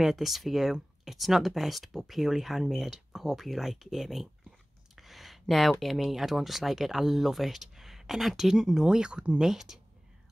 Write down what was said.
Made this for you. It's not the best, but purely handmade. I hope you like, Amy. Now, Amy, I don't just like it, I love it. And I didn't know you could knit.